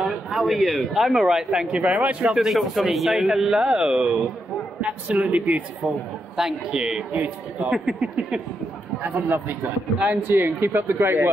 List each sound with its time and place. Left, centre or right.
0.0 s speech: centre
1.8 s speech: right
2.3 s speech: centre; by 5.6 s right
6.3 s speech: centre
7.1 s speech: right
9.1 s speech: right